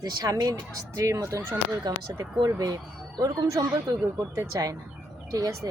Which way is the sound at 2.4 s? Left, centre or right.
Right.